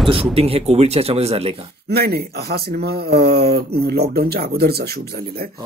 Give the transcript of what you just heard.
Shooting हे कोविडच्या ह्याच्यामध्ये झाले का? नाही, हा सिनेमा लॉकडाऊनच्या अगोदरचा शूट झालेला आहे.